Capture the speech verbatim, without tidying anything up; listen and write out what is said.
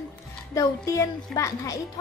Đầu tiên, bạn hãy